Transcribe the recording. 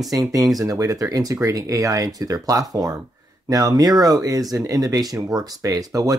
Same things in the way that they're integrating AI into their platform. Now, Miro is an innovation workspace, but what